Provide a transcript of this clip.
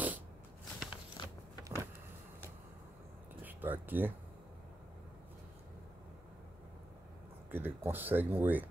Que está aqui. Que ele consegue moer.